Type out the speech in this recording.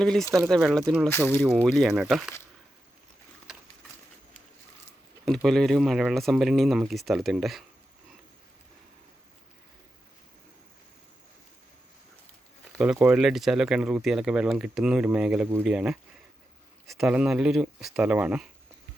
നിലവിൽ ഈ സ്ഥലത്തെ വെള്ളത്തിനുള്ള സൗകര്യം ഓലിയാണ് കേട്ടോ. അതുപോലെ ഒരു മഴവെള്ള സംഭരണിയും നമുക്ക് ഈ സ്ഥലത്തുണ്ട്. അതുപോലെ കുഴലടിച്ചാലോ കിണർ കുത്തിയാലൊക്കെ വെള്ളം കിട്ടുന്ന ഒരു മേഖല കൂടിയാണ്. സ്ഥലം നല്ലൊരു സ്ഥലമാണ്.